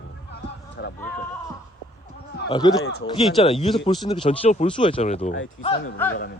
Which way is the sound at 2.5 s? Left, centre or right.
Centre.